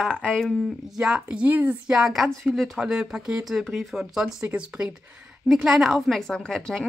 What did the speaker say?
Einem ja jedes Jahr ganz viele tolle Pakete, Briefe und sonstiges bringt, eine kleine Aufmerksamkeit schenken.